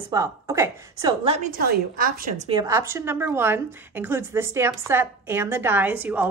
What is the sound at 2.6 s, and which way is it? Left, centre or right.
A woman's voice, right.